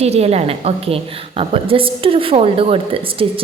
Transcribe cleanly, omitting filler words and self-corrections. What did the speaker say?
മെറ്റീരിയലാണ്. ഓക്കെ, അപ്പോൾ ജസ്റ്റ് ഒരു ഫോൾഡ് കൊടുത്ത് സ്റ്റിച്ച്.